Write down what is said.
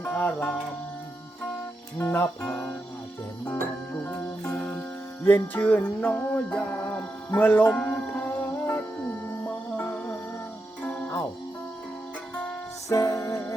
อาราม นภาแจ่มนวลดูงาม เย็นชื่นน้อยาม เมื่อลมพัดมา เอ้า แส